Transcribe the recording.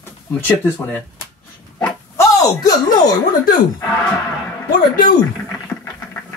I'm gonna chip this one in. Oh, good Lord, what a do? What a do?